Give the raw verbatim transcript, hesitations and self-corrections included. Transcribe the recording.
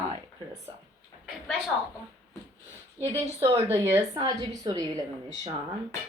Ay, pırasa. kırk beş oldum. Yedinci sorudayız. Sadece bir soruyu bilemedin şu an.